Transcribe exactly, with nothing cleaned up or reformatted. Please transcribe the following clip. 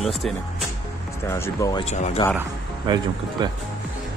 Milostene. Suntem la Jibău aici, la gara. Mergem către